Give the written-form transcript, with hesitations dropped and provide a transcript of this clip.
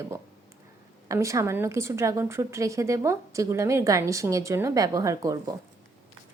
আমি সামান্য কিছু ড্রাগন ফ্রুট রেখে দেব, যেগুলো আমি গার্নিশিংয়ের জন্য ব্যবহার করব।